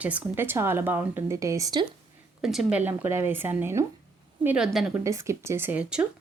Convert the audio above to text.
చేసుకుంటే చాలా బాగుంటుంది టేస్ట్. కొంచెం బెల్లం కూడా వేసాను నేను. మీరు వద్దనుకుంటే స్కిప్ చేసేయచ్చు.